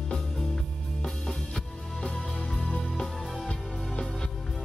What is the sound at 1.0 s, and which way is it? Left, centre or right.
Music, centre.